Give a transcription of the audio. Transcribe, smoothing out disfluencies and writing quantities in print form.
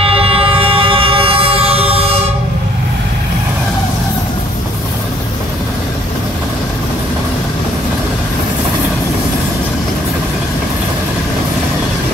(no speech)